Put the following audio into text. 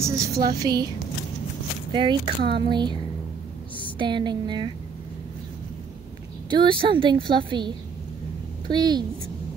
This is Fluffy, very calmly standing there. Do something, Fluffy. Please.